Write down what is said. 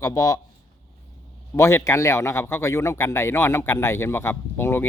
ก็บ่เฮ็ดกันแล้วนะครับ เขาก็อยู่นำกันได้นอนนำกันได้เห็นบ่ครับปงโลง